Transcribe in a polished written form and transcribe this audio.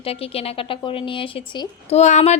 টুকিটাকি কেনাকাটা করে নিয়ে এসেছি। তো আমার।